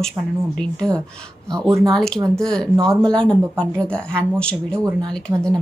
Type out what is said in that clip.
பண்ணணும் அப்படின்ட்டு ஒரு நாளைக்கு வந்து நார்மலாக நம்ம பண்ணுறத ஹேண்ட் வாஷை விட ஒரு நாளைக்கு வந்து நம்ம.